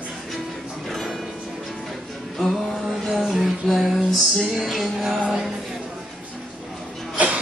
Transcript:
Oh, the blessing of.